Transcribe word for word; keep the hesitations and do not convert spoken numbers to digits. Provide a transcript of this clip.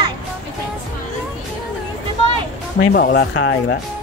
ไม่บอกราคาอีกแล้ว